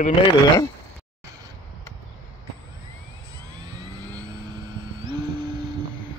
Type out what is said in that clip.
Really made it, huh?